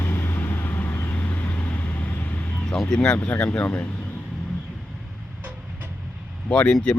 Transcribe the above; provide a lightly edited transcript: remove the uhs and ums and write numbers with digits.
สองทีมงานประชันกันพี่น้องเอง บ่อดินเก็บ